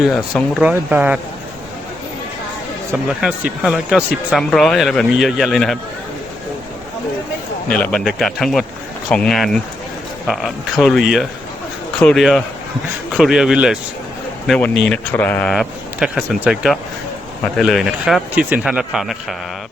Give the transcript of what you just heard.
200 บาท 350 590 300 อะไรแบบนี้เยอะแยะเลยนะครับ นี่แหละบรรยากาศทั้งหมดของงานKorea Village ในวันนี้นะครับ ถ้าใครสนใจก็ มาได้เลยนะครับ ที่เซ็นทรัลลาดพร้าวนะครับ